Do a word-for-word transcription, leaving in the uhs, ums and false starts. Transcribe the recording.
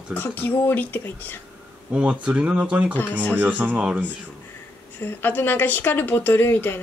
かき氷って書いてた。お祭りの中にかき氷屋さんがあるんでしょ。そう、あとなんか光るボトルみたいな。